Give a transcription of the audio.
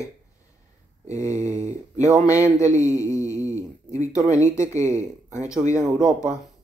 Leo Mendel y Víctor Benítez, que han hecho vida en Europa.